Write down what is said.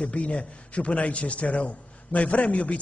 Bine și până aici este rău. Noi vrem, iubiți.